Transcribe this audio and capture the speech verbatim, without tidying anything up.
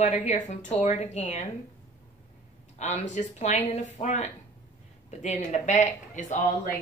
Sweater here from Torrid again. Um, it's just plain in the front, but then in the back it's all lace.